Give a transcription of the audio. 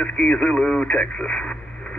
Whiskey Zulu, Texas.